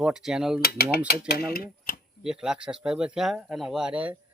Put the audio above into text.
Short channel નોમ છે ચેનલનું. 1 lakh subscriber થયા અને હવે અરે.